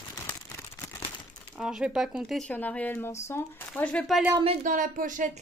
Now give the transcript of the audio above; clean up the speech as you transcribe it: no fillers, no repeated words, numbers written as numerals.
Alors, je vais pas compter s'il y en a réellement 100. Moi, je vais pas les remettre dans la pochette.